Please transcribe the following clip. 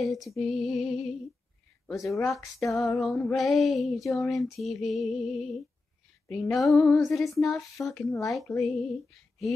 To be was a rock star on Rage or MTV. But he knows that it's not fucking likely. He